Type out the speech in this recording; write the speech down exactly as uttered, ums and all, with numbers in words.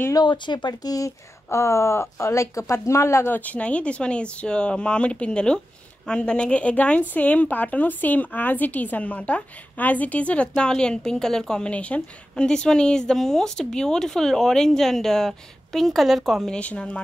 Yellow వచ్చేప్పటికి like పద్మాల్లాగా వచ్చినాయి. This one is మామిడి పిందెలు. And then again same pattern, same as it is అనమాట. As it is రత్నావళి and pink colour combination. And this one is the most beautiful orange and pink colour combination అనమాట.